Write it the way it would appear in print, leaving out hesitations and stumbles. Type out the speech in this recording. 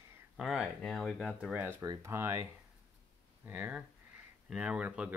All right, now we've got the Raspberry Pi there. And now we're going to plug the